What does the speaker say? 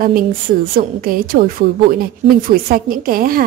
Và mình sử dụng cái chổi phủi bụi này, mình phủi sạch những cái hạt.